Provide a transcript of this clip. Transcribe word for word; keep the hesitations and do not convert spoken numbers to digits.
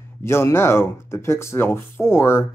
You'll know the Pixel four.